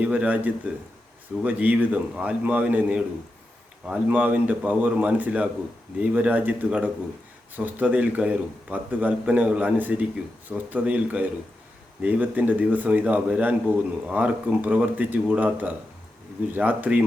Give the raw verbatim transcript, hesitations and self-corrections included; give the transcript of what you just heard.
ദൈവരാജ്യത്ത് സുഖജീവിതം, ആത്മാവിനെ നേടൂ, ആത്മാവിന്റെ പവർ മനസ്സിലാക്കൂ, ദൈവരാജ്യത്ത് കടക്കൂ, സ്വസ്ഥതയിൽ കയറൂ, പത്ത് കൽപ്പനകൾ അനുസരിക്കൂ, സ്വസ്ഥതയിൽ കയറൂ. ദൈവത്തിന്റെ ദിവസം ഇതാ വരാൻ പോകുന്നു. ആർക്കും പ്രവർത്തിച്ചു കൂടാത്ത ഇത് രാത്രി.